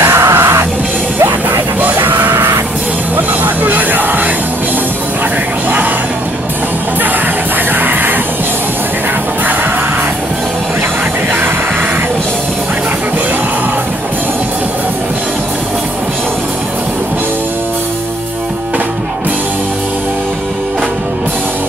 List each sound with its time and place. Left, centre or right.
0.0 s music: right
1.8 s music: right
3.2 s music: right
7.8 s music: right